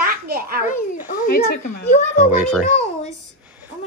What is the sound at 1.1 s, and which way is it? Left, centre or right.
Speech, left.